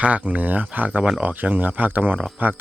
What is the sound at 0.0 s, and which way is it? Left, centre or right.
Speech, right.